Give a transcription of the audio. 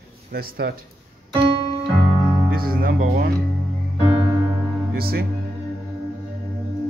Let's start. This is number one. You see?